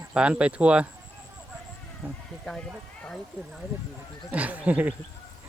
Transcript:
ปานไปทั่ว ปีกายก็บ่ตายขึ้นหลายเลยปีนี้ปีเขา